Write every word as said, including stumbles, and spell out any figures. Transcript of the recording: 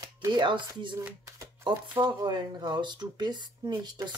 Geh aus diesen Opferrollen raus. Du bist nicht das